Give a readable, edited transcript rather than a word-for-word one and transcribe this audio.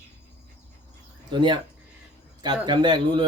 ตัวเนี้ย กัดคำแรกรู้เลย